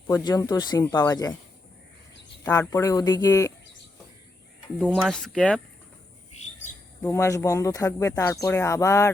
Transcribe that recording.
পর্যন্ত সিম পাওয়া যায়। তারপরে ওদিকে 2 মাস গ্যাপ, 2 মাস বন্ধ থাকবে, তারপরে আবার।